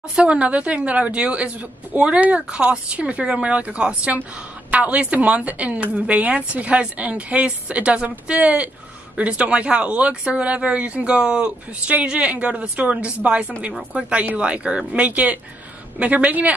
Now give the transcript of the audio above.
Also, another thing that I would do is order your costume, if you're going to wear like a costume, at least a month in advance, because in case it doesn't fit or you just don't like how it looks or whatever, you can go exchange it and go to the store and just buy something real quick that you like, or make it. If you're making it